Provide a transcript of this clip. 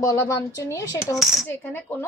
বলা বাঞ্ছনীয়, সেটা হচ্ছে যে এখানে কোনো